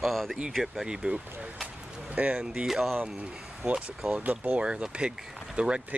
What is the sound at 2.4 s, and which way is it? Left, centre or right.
Speech, right.